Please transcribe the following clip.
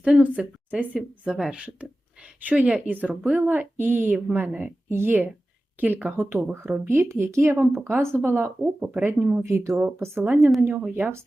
Частину з цих процесів завершити. Що я і зробила, і в мене є кілька готових робіт, які я вам показувала у попередньому відео. Посилання на нього я